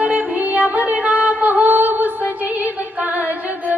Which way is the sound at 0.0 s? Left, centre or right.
Right.